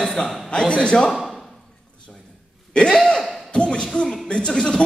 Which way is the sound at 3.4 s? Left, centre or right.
Left.